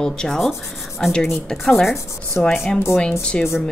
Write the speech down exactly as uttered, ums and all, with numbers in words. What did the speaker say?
Gel underneath the color. So I am going to remove